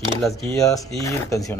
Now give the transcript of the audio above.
Aquí las guías y el tensionador.